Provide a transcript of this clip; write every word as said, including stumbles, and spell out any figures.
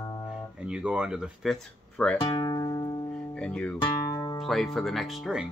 and you go onto the fifth fret and you play for the next string.